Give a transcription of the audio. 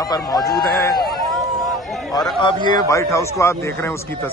पर मौजूद हैं और अब ये व्हाइट हाउस को आप देख रहे हैं उसकी।